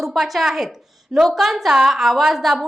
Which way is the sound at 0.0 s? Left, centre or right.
Centre.